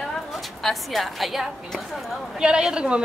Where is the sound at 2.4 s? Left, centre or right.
Centre.